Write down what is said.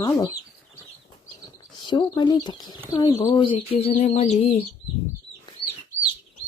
Мало. Все, малі такі. Ай, боже, які вже не малі.